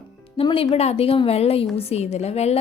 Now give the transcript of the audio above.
നമ്മളിവിടെ അധികം വെള്ളം യൂസ് ചെയ്യുന്നില്ല. വെള്ളം.